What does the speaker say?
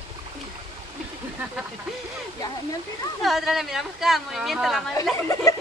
Ya se me olvidó. Nosotros le miramos cada movimiento a la Marlene.